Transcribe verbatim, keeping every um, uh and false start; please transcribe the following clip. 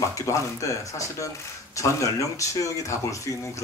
맞기도 하는데 사실은 전 연령층이 다 볼 수 있는 그런.